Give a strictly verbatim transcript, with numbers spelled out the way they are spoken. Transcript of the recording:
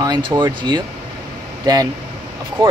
Towards you, then of course.